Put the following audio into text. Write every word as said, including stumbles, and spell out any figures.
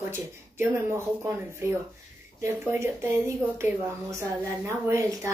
Coche, yo me mojo con el frío. Después yo te digo que vamos a dar una vuelta.